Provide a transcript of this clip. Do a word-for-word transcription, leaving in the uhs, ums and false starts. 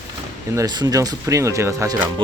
옛날에 순정 스프링을 제가 사실 안